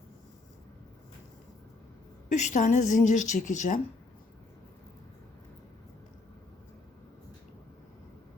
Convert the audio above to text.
3 tane zincir çekeceğim.